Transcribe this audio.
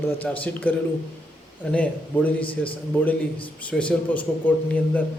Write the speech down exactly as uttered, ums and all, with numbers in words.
Chargesheet કરેલું અને Bodeli session Bodeli special POCSO કોર્ટની અંદર.